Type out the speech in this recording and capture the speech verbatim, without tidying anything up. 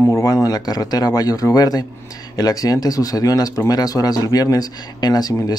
Urbano en la carretera Valle Río Verde. El accidente sucedió en las primeras horas del viernes en las inmediaciones.